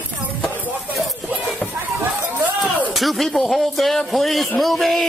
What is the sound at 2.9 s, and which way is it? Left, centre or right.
Speech, centre.